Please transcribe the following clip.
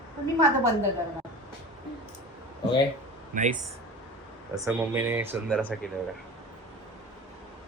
तर मी माझं बंद करणार. Okay, nice. असं मम्मीने सुंदर असं केलं बघा.